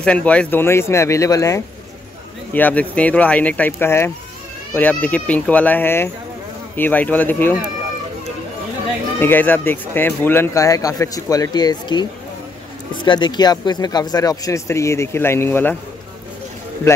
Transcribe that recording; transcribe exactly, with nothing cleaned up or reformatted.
And boys दोनों ही इसमें available हैं। ये आप देखते हैं, ये थोड़ा high neck type का है और ये आप देखिए पिंक वाला है, ये वाइट वाला देखिए। ये गाइस आप देख सकते हैं वूलन का है, काफ़ी अच्छी क्वालिटी है इसकी। इसका देखिए आपको इसमें काफ़ी सारे ऑप्शन इस तरीके, ये देखिए लाइनिंग वाला। ब्लैक।